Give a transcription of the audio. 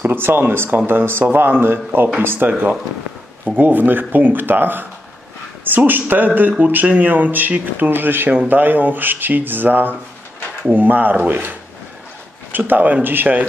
Skrócony, skondensowany opis tego w głównych punktach. Cóż tedy uczynią ci, którzy się dają chrzcić za umarłych? Czytałem dzisiaj.